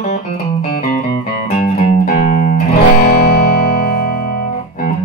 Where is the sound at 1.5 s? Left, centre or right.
Left.